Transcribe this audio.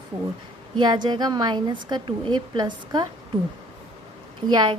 4, ये आ जाएगा माइनस का 2a plus का 2, ये आएगा।